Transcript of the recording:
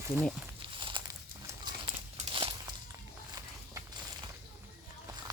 อยู่นี่